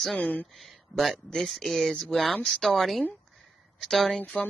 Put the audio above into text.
Soon, but this is where I'm starting from.